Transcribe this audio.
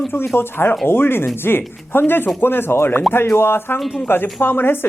쪽이 더 잘 어울리는지, 현재 조건에서 렌탈료와 상품까지 포함을 했을